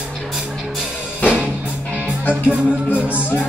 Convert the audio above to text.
I got my first.